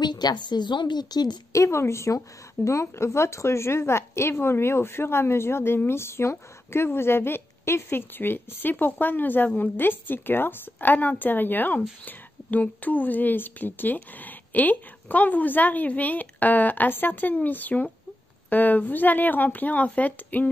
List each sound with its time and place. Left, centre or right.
0.2 s a woman's voice: left
1.5 s a woman's voice: left